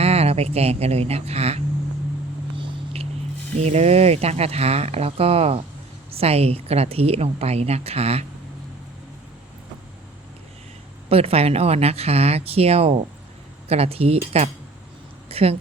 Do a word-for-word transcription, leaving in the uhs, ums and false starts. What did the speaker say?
เราไปแกงกันเลยนะคะ นี่เลยตั้งกระทะแล้วก็ใส่กะทิลงไปนะคะ เปิดไฟอ่อนๆนะคะ เคี่ยว กะทิกับ เครื่อง